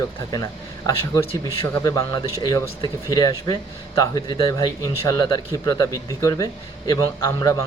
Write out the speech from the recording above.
থাকে না। আশা করছি বিশ্বকাপে বাংলাদেশ এই অবস্থা থেকে ফিরে আসবে। তাওহিদ হৃদয় ভাই ইনশাল্লাহ তার ক্ষিপ্রতা বৃদ্ধি করবে এবং আমরা।